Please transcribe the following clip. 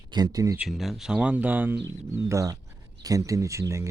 Kentin içinden. Samandağ'ın da kentin içinden.